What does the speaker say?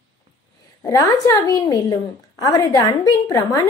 ராஜாவின் மேலும் அவரது அன்பின் பிரமாண.